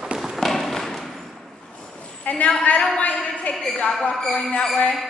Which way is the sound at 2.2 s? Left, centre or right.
Left.